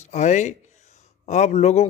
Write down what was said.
आए। आप लोगों।